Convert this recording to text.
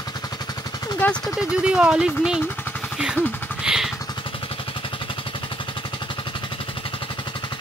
গাছটাতে যদিও অলিভ নেই।